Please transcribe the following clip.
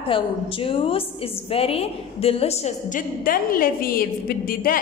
Apple juice is very delicious، جدا لذيذ. بدي.